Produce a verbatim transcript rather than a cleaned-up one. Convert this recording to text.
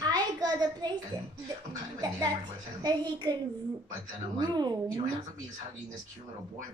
I got a place that, And I'm kind of enamored that, that, with him. that he can But then I'm like, you know, half of me is hugging this cute little boy.